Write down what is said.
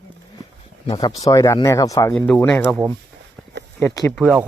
นะครับซอยดันแน่ครับฝากอินดูแน่ครับผม เฮ็ดคลิปเพื่อเอา